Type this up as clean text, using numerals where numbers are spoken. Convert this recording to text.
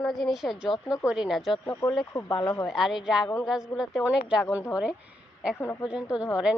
কোনো জিনিসের যত্ন করি না, যত্ন করলে খুব ভালো হয়। আর এই ড্রাগন গাছগুলোতে অনেক ড্রাগন ধরে, এখনো পর্যন্ত ধরে।